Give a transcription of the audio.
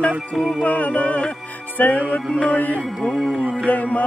Накувала, все одно їх буде.